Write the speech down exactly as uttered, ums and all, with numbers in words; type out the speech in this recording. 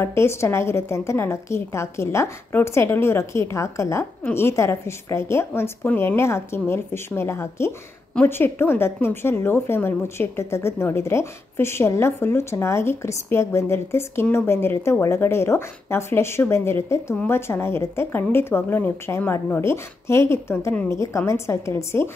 Taste ಚೆನ್ನಾಗಿರುತ್ತೆ ಅಂತ ನಾನು ಅಕ್ಕಿ ಹಿಟ್ಟು ಹಾಕಿಲ್ಲ. ರೋಡ್ ಸೈಡಲ್ಲಿ ಇವ್ರು ಅಕ್ಕಿ ಹಿಟ್ಟು ಹಾಕಲ್ಲ. ಈ ಥರ ಫಿಶ್ ಫ್ರೈಗೆ ಒಂದು ಸ್ಪೂನ್ ಎಣ್ಣೆ ಹಾಕಿ ಮೇಲೆ ಫಿಶ್ ಮೇಲೆ ಹಾಕಿ ಮುಚ್ಚಿಟ್ಟು ಒಂದು ಹತ್ತು ನಿಮಿಷ ಲೋ ಫ್ಲೇಮಲ್ಲಿ ಮುಚ್ಚಿಟ್ಟು ತೆಗೆದು ನೋಡಿದರೆ ಫಿಶ್ ಎಲ್ಲ ಫುಲ್ಲು ಚೆನ್ನಾಗಿ ಕ್ರಿಸ್ಪಿಯಾಗಿ ಬೆಂದಿರುತ್ತೆ, ಸ್ಕಿನ್ನು ಬೆಂದಿರುತ್ತೆ, ಒಳಗಡೆ ಇರೋ ಆ ಫ್ಲೆಶ್ಶು ಬೆಂದಿರುತ್ತೆ, ತುಂಬ ಚೆನ್ನಾಗಿರುತ್ತೆ. ಖಂಡಿತವಾಗ್ಲೂ ನೀವು ಟ್ರೈ ಮಾಡಿ ನೋಡಿ. ಹೇಗಿತ್ತು ಅಂತ ನನಗೆ ಕಮೆಂಟ್ಸಲ್ಲಿ ತಿಳಿಸಿ.